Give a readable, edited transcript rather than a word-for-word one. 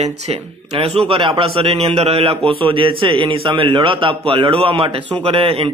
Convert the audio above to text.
છે. અને શું કરે? આપણા શરીરની અંદર રહેલા કોષો જે છે એની સામે લડત આપવા, લડવા માટે શું કરે?